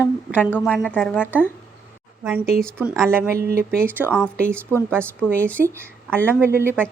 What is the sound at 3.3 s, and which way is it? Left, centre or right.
Speech, right.